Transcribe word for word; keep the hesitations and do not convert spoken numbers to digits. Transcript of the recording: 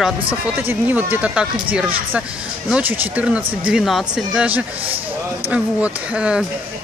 Градусов. Вот эти дни вот где-то так и держатся. Ночью четырнадцать-двенадцать даже. Вот.